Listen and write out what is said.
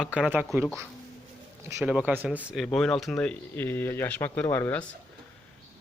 Ak kanat ak kuyruk. Şöyle bakarsanız boyun altında yaşmakları var biraz.